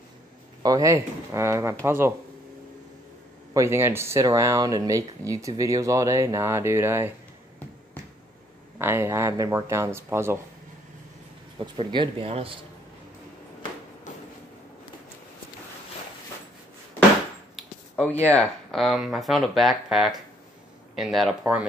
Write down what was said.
Oh hey, my puzzle. What, you think I just sit around and make YouTube videos all day? Nah, dude, I have been working on this puzzle. Looks pretty good, to be honest. Oh yeah, I found a backpack in that apartment.